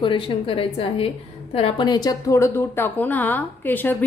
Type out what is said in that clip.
Decoration करायचं आहे. तर आपण ह्याच्यात थोडं दूध टाकून हा केशर.